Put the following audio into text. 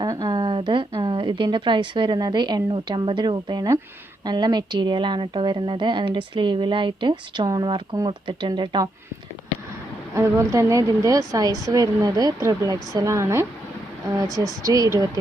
അത് ഇതിന്റെ പ്രൈസ് വരുന്നത് 850 രൂപയാണ്. നല്ല മെറ്റീരിയലാണ് കേട്ടോ വരുന്നത്. അതിന്റെ സ്ലീവിലായിട്ട് സ്റ്റോൺ വർക്കും കൊടുത്തിട്ടുണ്ട് കേട്ടോ. അതുപോലെ തന്നെ ഇതിന്റെ സൈസ് വരുന്നത് XXXL ആണ്. ചെസ്റ്റ് 20.